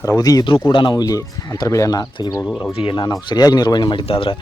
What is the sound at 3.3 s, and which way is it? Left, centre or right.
Speech, left.